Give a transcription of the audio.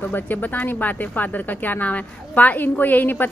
तो बच्चे बता नहीं पाते फादर का क्या नाम है, इनको यही नहीं पता।